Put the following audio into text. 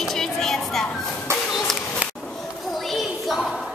Teachers and staff. Please don't.